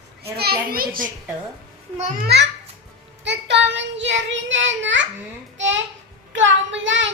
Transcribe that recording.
Aeroplane मध्ये भेटतं. Mamma, ते टॉम अँड जेरी ना, ते टॉमला.